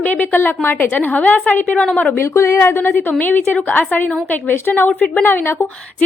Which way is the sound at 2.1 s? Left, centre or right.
Left.